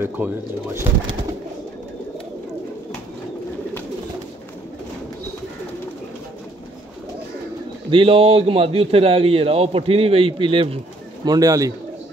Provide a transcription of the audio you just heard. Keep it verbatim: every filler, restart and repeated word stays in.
ویکھو ویر جی، ماشاءاللہ۔ دی لو، اک مادی اوتھے رہ گئی ہے، اوہ پٹھی نہیں پئی پیلے منڈیاں والی۔